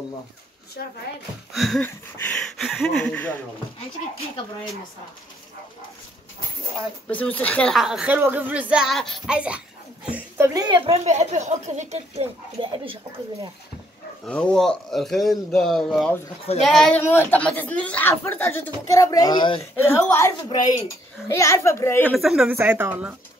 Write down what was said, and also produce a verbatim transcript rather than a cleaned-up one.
والله. مش عارف عيب. وجعني والله. أنا شكيت فيك يا إبراهيم الصراحة. بس بص الخيل الخيل واقف له ساعة عايز. طب ليه يا إبراهيم بيحب يحك فيك انت ما بيحبش يحك في ناحية؟ هو الخيل ده عاوز يحك فيا. يا ما طب ما تسندش على الفرد عشان تفكرها إبراهيم. آه. اللي هو عارف إبراهيم، هي عارفه إبراهيم. أنا سيبنا من ساعتها والله.